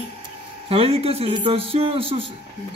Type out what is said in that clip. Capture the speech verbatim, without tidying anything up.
Ça veut dire que ces intentions sont...